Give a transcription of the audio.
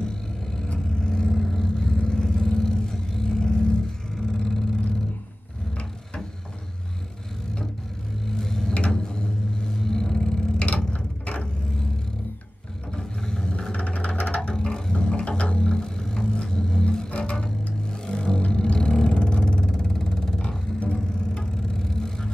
(no speech)